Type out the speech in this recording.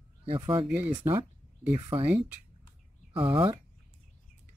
F of a is not defined or.